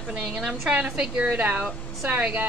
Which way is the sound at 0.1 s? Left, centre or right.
Centre.